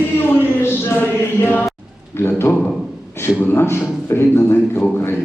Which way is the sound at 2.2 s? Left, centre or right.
Left.